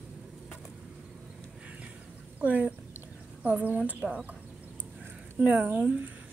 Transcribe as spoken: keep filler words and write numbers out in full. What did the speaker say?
Great. Everyone's back. No.